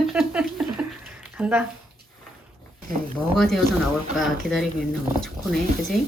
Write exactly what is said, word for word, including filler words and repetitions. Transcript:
간다. 네, 뭐가 되어서 나올까 기다리고 있는 우리 초코네, 그지?